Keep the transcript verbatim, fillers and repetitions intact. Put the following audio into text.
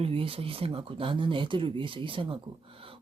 위해서 희생하고 나는 애들을 위해서 희생하고.